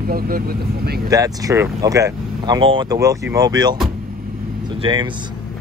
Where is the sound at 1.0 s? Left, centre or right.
Centre.